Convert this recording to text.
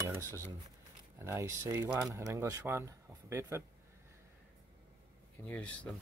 This is an AC one, an English one off of Bedford. You can use them.